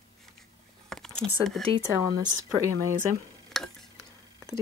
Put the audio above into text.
I said the detail on this is pretty amazing. The